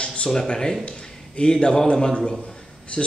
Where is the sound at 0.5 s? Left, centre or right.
Centre.